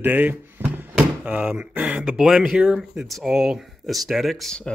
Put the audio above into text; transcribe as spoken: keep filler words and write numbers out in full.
Day. Um, the Blem here, it's all aesthetics.